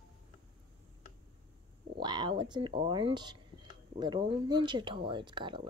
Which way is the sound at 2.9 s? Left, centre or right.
Centre.